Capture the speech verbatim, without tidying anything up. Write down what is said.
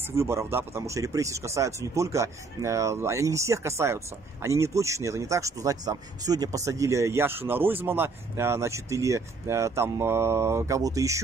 Выборов, да, потому что репрессии касаются не только, э, они не всех касаются, они не точные, это не так, что, знаете, там сегодня посадили Яшина, Ройзмана, э, значит, или э, там кого-то еще.